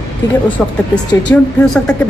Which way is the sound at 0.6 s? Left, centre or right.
Centre.